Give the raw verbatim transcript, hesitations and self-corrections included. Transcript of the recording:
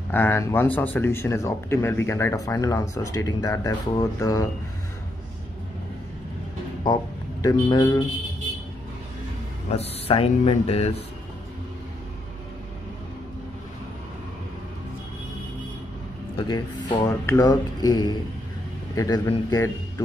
And once our solution is optimal, we can write a final answer stating that therefore the optimal assignment is, okay, for clerk A, it has been get